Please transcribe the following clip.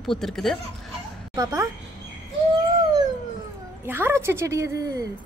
பூத்திருக்குது. பாப்பா, யார் வச்ச செடி அது?